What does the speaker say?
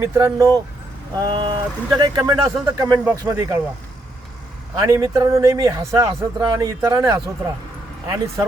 मित्रांनो, तुमच्या काही कमेंट असेल तर कमेंट बॉक्समध्ये कळवा. आणि मित्रांनो, नेहमी हसा, हसत राहा आणि इतरांना हसवत राहा आणि सर्व.